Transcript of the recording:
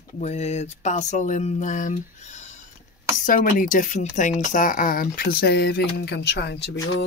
with basil in them. So many different things that I'm preserving and trying to be